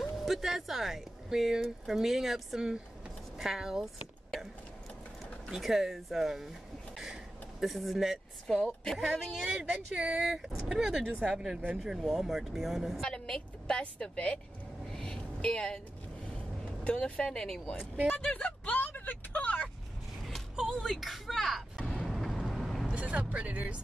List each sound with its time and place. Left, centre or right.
0.2 s speech: centre
5.5 s speech: centre
7.6 s speech: centre
8.5 s speech: centre
11.8 s speech: centre
13.0 s a woman's voice: centre
14.9 s vehicle: centre
15.5 s a woman's voice: left
18.1 s speech: left
20.5 s music: centre
20.9 s speech: centre
22.0 s vehicle: centre
22.9 s speech: right